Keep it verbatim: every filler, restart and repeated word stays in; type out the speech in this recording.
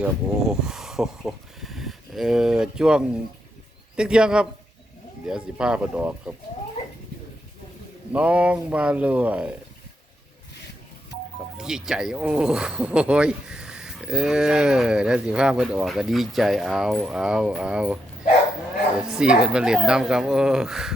ครับโอ้โห เออช่วง เที่ยงๆครับ เดี๋ยวสิพาไปดอกครับ น้องมาเลย ครับดีใจโอ้ย เออเดี๋ยวสิพาเพิ่นออกก็ดีใจเอาเอาเอา เอฟซีเพิ่นมาเล่นน้ำครับโอ้